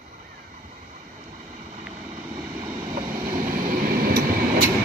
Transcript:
(no speech)